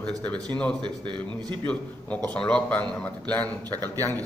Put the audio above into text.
Vecinos de municipios como Cosamaloapan, Amatitlán, Chacaltianguis.